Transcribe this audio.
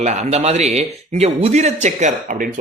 அந்த மாதிரி இங்க உதிரச்செக்கர் அப்படின்னு.